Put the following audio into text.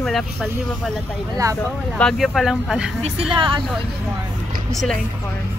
Wala pa pala, di ba pala tayo? Wala pa, wala. Baguio pa lang pala. Hindi sila ano, informed. Hindi sila informed.